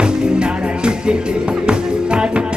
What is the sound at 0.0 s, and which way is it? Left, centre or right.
Music, right.